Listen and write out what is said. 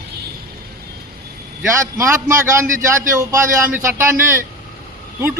మహాత్మా గాంధీ జాతీయ ఉపాధి హామీ చట్టాన్ని తూట్లు.